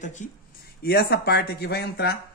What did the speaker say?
Aqui. E essa parte aqui vai entrar.